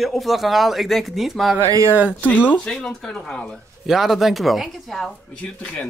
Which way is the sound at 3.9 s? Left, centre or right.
Centre.